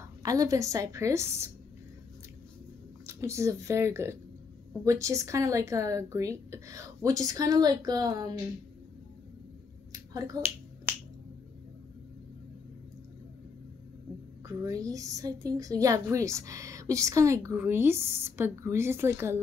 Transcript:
I live in Cyprus, which is a very good, which is kind of like a Greek, which is kind of like, how do you call it? Greece, I think so. Yeah, Greece, which is kind of like Greece, but Greece is like a